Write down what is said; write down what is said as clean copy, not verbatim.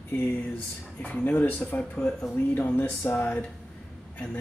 Is if you notice, if I put a lead on this side and